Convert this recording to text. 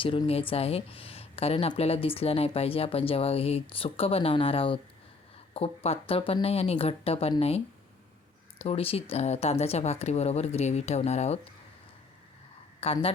चिरून घ्यायचं आहे, कारण आपल्याला दिसलं नाही पाहिजे. आपण जेव्हा हे सुक्कं बनवणार आहोत, खूप पातळ पण नाही आणि घट्ट पण नाही. थोडीशी तांदळाच्या भाकरीबरोबर ग्रेव्ही ठेवणार आहोत. कांदा.